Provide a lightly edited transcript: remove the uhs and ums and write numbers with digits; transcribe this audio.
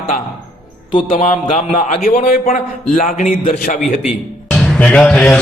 હતા. તો તમામ ગામના આગેવાનોએ પણ લાગણી દર્શાવી હતી. ભેગા થયા.